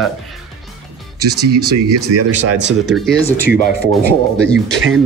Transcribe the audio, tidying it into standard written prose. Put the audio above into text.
Just so you get to the other side so that there is a 2x4 wall that you can